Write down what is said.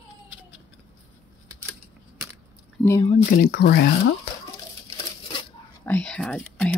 Now I'm going to grab, I have